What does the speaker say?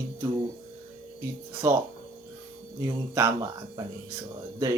To be taught yung tama at mali. So, there.